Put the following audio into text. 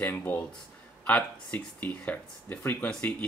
10 volts at 60 Hz. The frequency